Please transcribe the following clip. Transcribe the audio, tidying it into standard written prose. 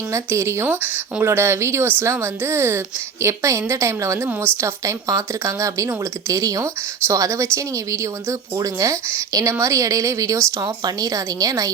தெரியும் உங்களோட வீடியோஸ்லாம் வந்து எப்போ எந்த டைமில் வந்து most of time பார்த்துருக்காங்க அப்படின்னு உங்களுக்கு தெரியும். ஸோ அதை வச்சே நீங்கள் வீடியோ வந்து போடுங்க. என்ன மாதிரி இடையிலே வீடியோ ஸ்டாப் பண்ணிடாதீங்க. நான்.